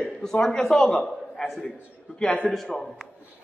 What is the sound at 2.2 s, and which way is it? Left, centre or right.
Speech, centre.